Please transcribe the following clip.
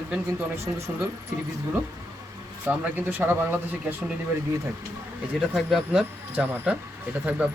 কিন্তু অনেক সুন্দর সুন্দর থ্রি পিসগুলো। তো আমরা কিন্তু সারা বাংলাদেশে cash on delivery দিয়ে থাকি। এই যেটা থাকবে আপনার জামাটা, এটা থাকবে।